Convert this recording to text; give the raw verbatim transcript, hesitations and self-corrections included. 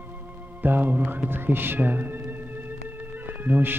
دا ورخت خشة نوش.